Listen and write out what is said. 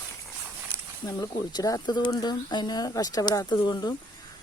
നമ്മൾ കുഴിച്ചിടാത്തത് കൊണ്ടും അതിന് കഷ്ടപ്പെടാത്തത് കൊണ്ടും.